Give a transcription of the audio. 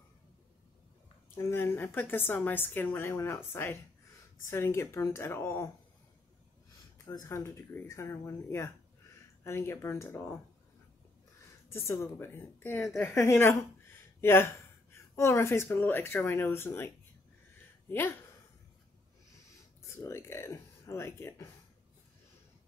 And then I put this on my skin when I went outside so I didn't get burnt at all. It was 100 degrees, 101, yeah. I didn't get burnt at all. Just a little bit there, there, you know. Yeah. All over my face, but a little extra on my nose and like, yeah. It's really good. I like it.